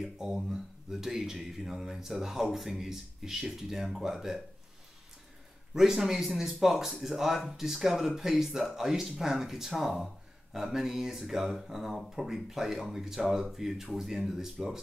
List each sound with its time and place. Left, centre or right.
0.0 s speech: centre
5.8 s speech: centre